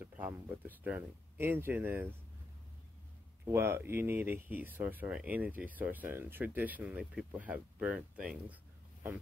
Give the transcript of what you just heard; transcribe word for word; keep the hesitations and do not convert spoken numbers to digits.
The problem with the Stirling engine is, well, you need a heat source or an energy source, and traditionally people have burnt things on.